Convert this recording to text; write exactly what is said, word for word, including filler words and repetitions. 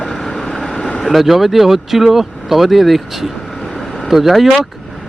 এটা যবে দিয়ে হচ্ছিল তবে দিয়ে দেখছি। তো যাই হোক।